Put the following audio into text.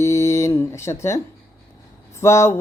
একসাথে।